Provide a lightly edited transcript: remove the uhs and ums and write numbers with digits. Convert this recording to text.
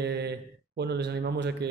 Bueno, les animamos a que